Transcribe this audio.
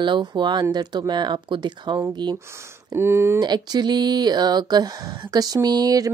Allow हुआ अंदर तो मैं आपको दिखाऊंगी। एक्चुअली कश्मीर।